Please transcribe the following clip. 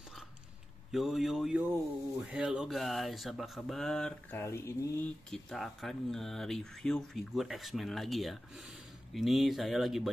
Yo yo yo, hello guys, apa kabar? Kali ini kita akan nge-review figur X-Men lagi ya. Ini saya lagi